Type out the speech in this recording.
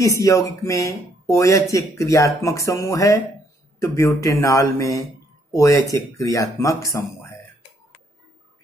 किस यौगिक में OH एक क्रियात्मक समूह है? तो ब्यूटेनॉल में OH एक क्रियात्मक समूह है।